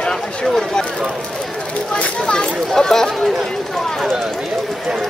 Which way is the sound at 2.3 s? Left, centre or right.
Centre.